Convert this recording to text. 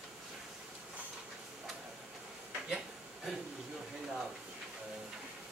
Yeah? In your handout,